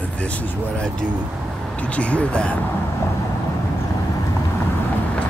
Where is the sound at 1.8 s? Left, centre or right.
Centre.